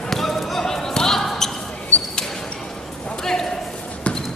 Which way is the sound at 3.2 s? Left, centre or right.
Centre.